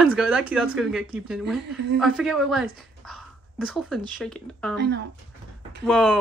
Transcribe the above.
That's gonna get kept in. I forget what it was. This whole thing's shaking. I know. Whoa.